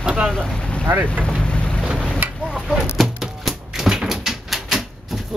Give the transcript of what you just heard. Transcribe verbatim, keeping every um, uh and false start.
Attends, attends. Allez.